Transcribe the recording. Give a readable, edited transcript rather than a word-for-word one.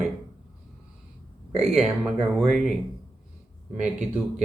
થઈ ગયા, એમાં કાંઈ હોય નહીં. મેં કીધું કે.